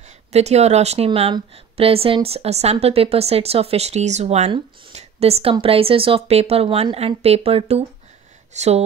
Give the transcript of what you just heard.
With your Roshnee ma'am presents a sample paper sets of Fisheries 1. This comprises of paper 1 and paper 2. So